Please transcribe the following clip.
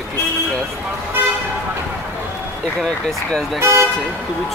একটি স্ক্র্যাচ, এখানে একটা স্ক্র্যাচ দেখা যাচ্ছে, খুবই।